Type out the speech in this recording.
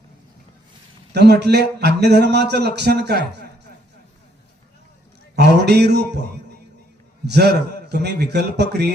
तर म्हटले अन्य धर्माचं लक्षण काय? आवडी रूप जर तुम्ही विकल्प क्रिये.